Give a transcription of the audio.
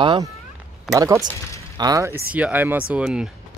Warte kurz. A ist hier einmal so ein